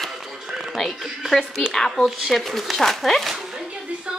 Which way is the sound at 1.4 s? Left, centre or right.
Centre.